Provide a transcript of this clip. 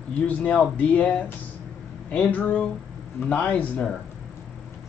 Yusniel Diaz, Andrew Knizner.